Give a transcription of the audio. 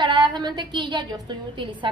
Cucharadas de mantequilla, yo estoy utilizando.